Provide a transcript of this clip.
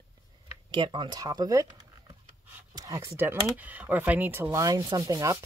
get on top of it accidentally, or if I need to line something up.